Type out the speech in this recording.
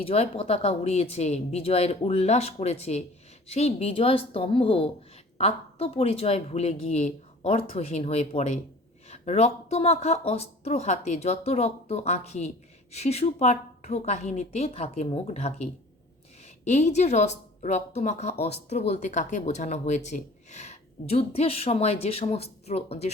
বিজয় পতাকা উড়িয়েছে, বিজয়ের উল্লাস করেছে, সেই বিজয় স্তম্ভ আত্মপরিচয় ভুলে গিয়ে অর্থহীন হয়ে পড়ে। রক্তমাখা অস্ত্র হাতে যত রক্ত আঁখি, শিশু পাঠ্য কাহিনীতে থাকে মুখ ঢাকি। এই যে রক্তমাখা অস্ত্র বলতে কাকে বোঝানো হয়েছে? যুদ্ধের সময় যে সমস্ত।